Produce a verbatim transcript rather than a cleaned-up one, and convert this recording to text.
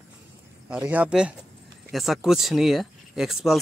और यहाँ पे ऐसा कुछ नहीं है, एक्सपल्स।